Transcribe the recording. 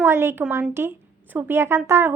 আলাইকুম আন্টি। সুফিয়া খান তার।